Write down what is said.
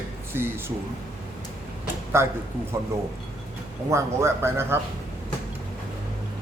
40 ใต้ตึกตูคอนโด ว่างๆก็แวะไปนะครับ